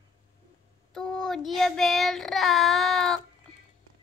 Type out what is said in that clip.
Tuh, dia berak.